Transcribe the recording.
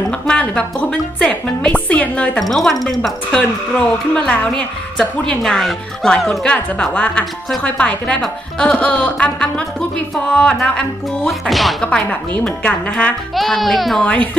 มากๆ หรือแบบโอ้มันเจ็บมันไม่เซียนเลย แต่เมื่อวันหนึ่งแบบ turn pro ขึ้นมาแล้วเนี่ย จะพูดยังไง หลายคนก็อาจจะแบบว่าอ่ะค่อยๆไปก็ได้แบบเออเออ I'm not good before, now I'm good แต่ก่อนก็ไปแบบนี้เหมือนกันนะคะพังเล็กน้อย